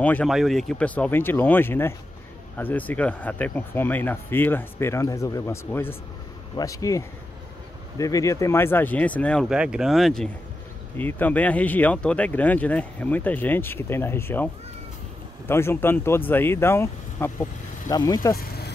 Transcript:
Longe, a maioria aqui, o pessoal vem de longe, né? Às vezes fica até com fome aí na fila, esperando resolver algumas coisas. Eu acho que deveria ter mais agência, né? O lugar é grande e também a região toda é grande, né? É muita gente que tem na região. Então juntando todos aí dá muitas.